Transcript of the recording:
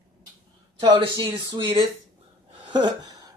Told her she the sweetest.